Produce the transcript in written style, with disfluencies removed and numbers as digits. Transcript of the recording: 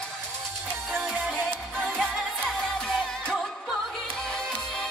내 거야 내 거야 사랑해 돋보기.